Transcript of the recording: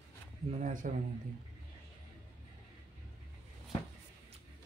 इन्होंने ऐसा बना दिया।